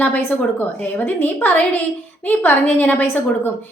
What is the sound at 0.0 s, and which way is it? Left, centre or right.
A woman's voice, left.